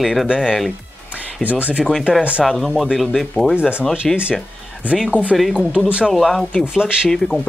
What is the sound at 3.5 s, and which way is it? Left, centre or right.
Speech, right.